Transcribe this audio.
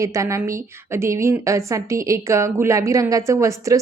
येताना मी देवीसाठी एक गुलाबी रंगाचं वस्त्र.